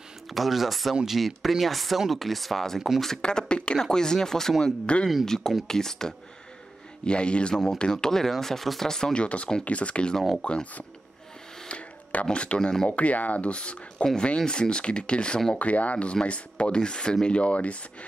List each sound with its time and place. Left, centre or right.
0.3 s speech: centre
3.2 s speech: left
3.8 s speech: centre
7.1 s speech: left
7.9 s speech: centre
9.1 s speech: left
11.7 s a sound: left
12.3 s speech: left
12.9 s speech: left
15.6 s speech: left